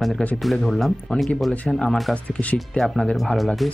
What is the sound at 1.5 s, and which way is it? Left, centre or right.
Speech, left.